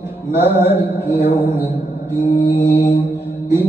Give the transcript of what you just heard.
مالك يوم الدين.